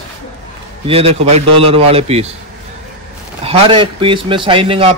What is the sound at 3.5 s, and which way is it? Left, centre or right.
A man's voice, centre.